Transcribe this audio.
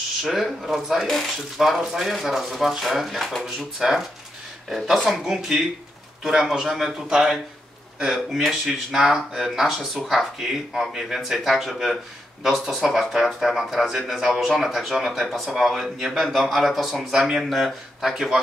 Trzy rodzaje, czy dwa rodzaje? Zaraz zobaczę, jak to wyrzucę. To są gumki, które możemy tutaj umieścić na nasze słuchawki. O, mniej więcej tak, żeby dostosować to. Ja tutaj mam teraz jedne założone, także one tutaj pasowały nie będą, ale to są zamienne takie właśnie.